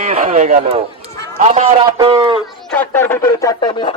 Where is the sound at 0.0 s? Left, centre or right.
Right.